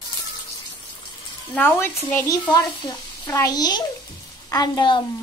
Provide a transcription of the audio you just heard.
Now it's ready for frying and.